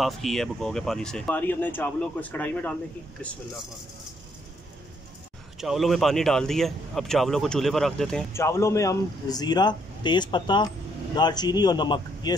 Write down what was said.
साफ़ की है भिगो के पानी से। बारी अपने चावलों को इस कढ़ाई में डालने की। बिस्मिल्लाह। चावलों में पानी डाल दिया है, अब चावलों को चूल्हे पर रख देते हैं। चावलों में हम ज़ीरा, तेज़ पत्ता, दालचीनी और नमक ये।